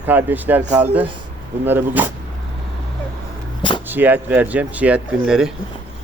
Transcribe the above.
Kardeşler kaldı. Bunlara bugün çiğ et vereceğim. Çiğ et günleri.